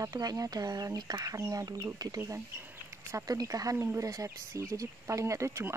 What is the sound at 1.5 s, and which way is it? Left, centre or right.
Speech, right.